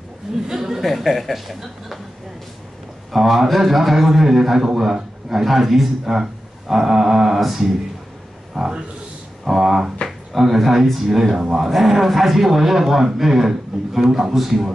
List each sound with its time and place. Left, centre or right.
0.5 s a sound: centre
0.8 s speech: centre
3.1 s speech: centre
8.5 s speech: centre